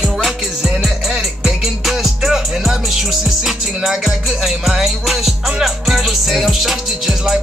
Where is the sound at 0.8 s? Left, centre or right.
Centre.